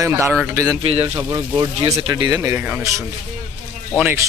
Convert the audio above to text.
দারুণ একটা ডিজাইন পেয়ে যাবেন, সম্পূর্ণ গর্জিয়াস একটা ডিজাইন। এই দেখেন অনেক সুন্দর, অনেক।